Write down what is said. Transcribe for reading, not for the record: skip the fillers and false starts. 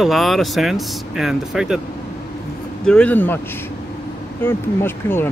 A lot of sense, and the fact that there aren't much people.